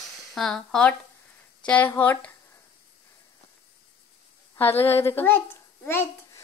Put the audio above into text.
हाँ, हॉट चाय, हॉट। हाथ लगा के देखो। Wait, wait.